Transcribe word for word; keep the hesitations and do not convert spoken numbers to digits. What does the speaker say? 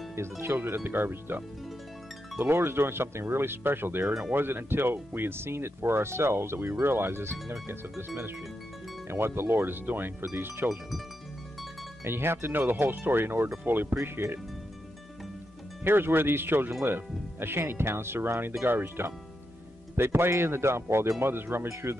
is the children at the garbage dump. The Lord is doing something really special there, and it wasn't until we had seen it for ourselves that we realized the significance of this ministry and what the Lord is doing for these children. And you have to know the whole story in order to fully appreciate it. Here's where these children live, a shanty town surrounding the garbage dump. They play in the dump while their mothers rummage through